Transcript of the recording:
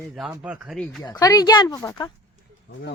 જામફળ ખરી ગયા. ખરી ગયા ને પપ્પા કા? હમણાં.